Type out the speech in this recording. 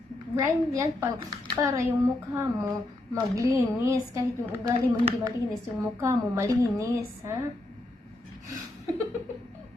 Brand yan para yung mukha mo maglinis. Kahit yung ugali mo hindi malinis, yung mukha mo malinis, ha?